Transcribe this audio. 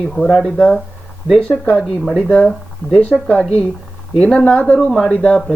ಹೋರಾಡಿದ, ದೇಶಕ್ಕಾಗಿ ಮಡಿದ, ದೇಶಕ್ಕಾಗಿ ಏನನ್ನಾದರೂ ಮಾಡಿದ.